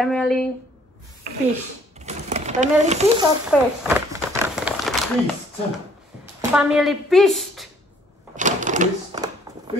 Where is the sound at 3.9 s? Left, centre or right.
Centre.